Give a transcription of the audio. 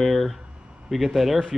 Where we get that air fuel.